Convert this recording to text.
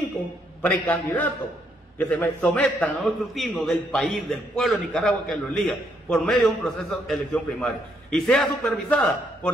Precandidatos que se sometan a un escrutinio del país, del pueblo de Nicaragua que lo elija por medio de un proceso de elección primaria y sea supervisada por